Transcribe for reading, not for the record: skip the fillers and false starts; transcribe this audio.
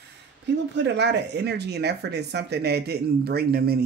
People put a lot of energy and effort in something that didn't bring them anything.